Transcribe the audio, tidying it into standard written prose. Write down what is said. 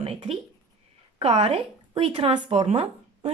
Care îi transformăm.